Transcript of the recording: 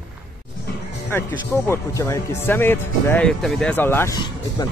Egy kis kóborkutya, meg egy kis szemét, de eljöttem ide, ez a Lush, itt ment.